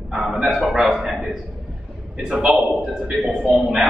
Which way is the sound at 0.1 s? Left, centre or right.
Centre.